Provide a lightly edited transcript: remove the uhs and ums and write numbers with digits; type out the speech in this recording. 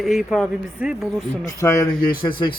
Eyüp abimizi bulursunuz. Kütahya'nın girişine.